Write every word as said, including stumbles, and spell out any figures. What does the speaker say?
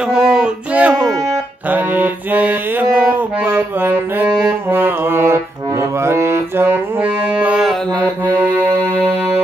हो जय हो थारी जय हो पवन कुमार, मैं वारी जाऊं बालाजी।